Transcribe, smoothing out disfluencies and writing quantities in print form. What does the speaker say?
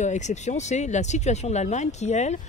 Exception, c'est la situation de l'Allemagne qui, elle,